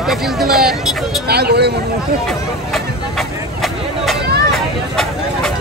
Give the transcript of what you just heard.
काय गोळे म्हणून.